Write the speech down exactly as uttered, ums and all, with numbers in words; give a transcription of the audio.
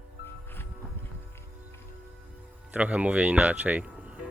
Trochę mówię inaczej.